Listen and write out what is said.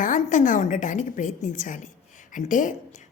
శాంతంగా ఉండటానికి ప్రయత్నించాలి. అంటే.